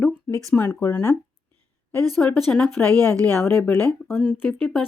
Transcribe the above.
Mix ಮಾಡ್ಕೊಳ್ಳೋಣ. ಇದು ಸ್ವಲ್ಪ ಚೆನ್ನಾಗಿ ಫ್ರೈ ಆಗಲಿ ಅವರೆಬೇಳೆ. ಒಂದು 50%